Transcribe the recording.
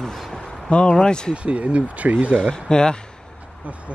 All right. You see it in the trees there. Yeah. That's